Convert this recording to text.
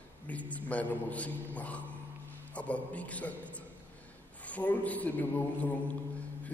Mit meiner Musik machen. Aber wie gesagt, vollste Bewunderung.